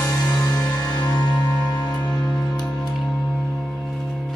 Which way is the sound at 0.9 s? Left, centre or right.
Left.